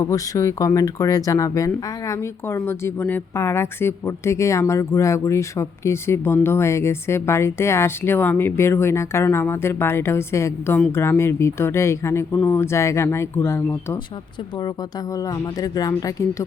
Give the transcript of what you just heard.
অবশ্যই কমেন্ট করে জানাবেন। আর আমি কর্মজীবনে পা রাখছি পর থেকেই আমার ঘোরাঘুরি সব কিছুই বন্ধ হয়ে গেছে। বাড়িতে আসলেও আমি বের হই না, কারণ আমাদের বাড়িটা হচ্ছে একদম গ্রামের ভিতরে, এখানে কোনো জায়গা নাই ঘোরার মতো। সবচেয়ে বড় কথা হলো আমাদের গ্রামটা কিন্তু